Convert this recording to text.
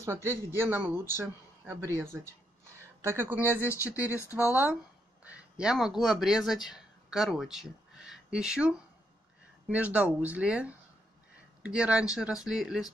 Смотреть, где нам лучше обрезать. Так как у меня здесь 4 ствола, я могу обрезать короче. Ищу междоузлие, где раньше росли листочки.